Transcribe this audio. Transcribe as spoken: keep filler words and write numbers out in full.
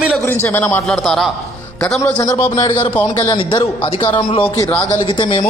హామీల గురించి ఏమైనా మాట్లాడతారా? గతంలో చంద్రబాబు నాయుడు గారు, పవన్ కళ్యాణ్ ఇద్దరు అధికారంలోకి రాగలిగితే మేము.